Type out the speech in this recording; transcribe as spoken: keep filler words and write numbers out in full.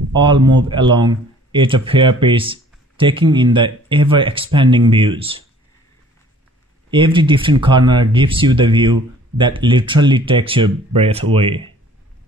All move along at a fair pace, taking in the ever-expanding views. Every different corner gives you the view that literally takes your breath away.